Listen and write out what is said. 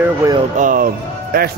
Way of actually.